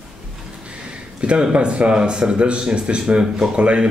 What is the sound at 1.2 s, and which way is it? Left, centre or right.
Speech, right.